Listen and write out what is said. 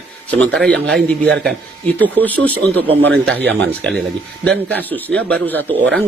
Sementara yang lain dibiarkan. Itu khusus untuk pemerintah Yaman sekali lagi. Dan kasusnya baru satu orang.